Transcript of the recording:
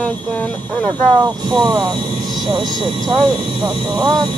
In about 4 hours. So sit tight and buckle up.